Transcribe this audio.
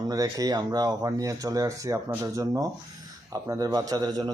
সামনে রেখেই আমরা অফার নিয়ে চলে আসছি আপনাদের জন্য, আপনাদের বাচ্চাদের জন্য।